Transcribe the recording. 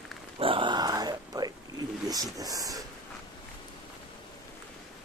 ああ、やっぱり嬉しいです。